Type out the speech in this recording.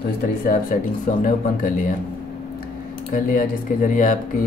तो इस तरीके से आप सेटिंग्स को हमने ओपन कर लिया, जिसके ज़रिए आपकी।